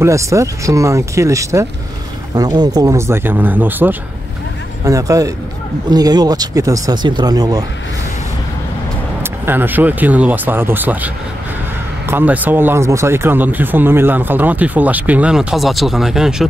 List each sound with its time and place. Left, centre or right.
0.0 s speech: centre
9.2 s speech: centre
12.1 s speech: centre